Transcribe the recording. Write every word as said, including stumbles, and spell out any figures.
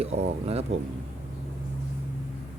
ออกนะครับผม